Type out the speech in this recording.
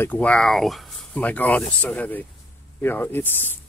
Like, wow, my God, it's so heavy. You know, it's